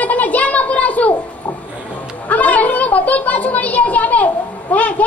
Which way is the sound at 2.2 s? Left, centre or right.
Left.